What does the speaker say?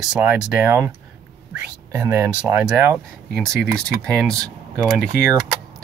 Slides down and then slides out. You can see these two pins go into here.